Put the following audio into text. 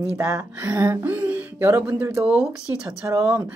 여러분들도 혹시 저처럼